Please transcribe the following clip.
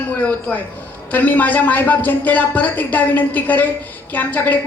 होतो आहे. तर मी माझ्या मायबाप जनतेला परत एकदा विनंती करेल की आमच्याकडे.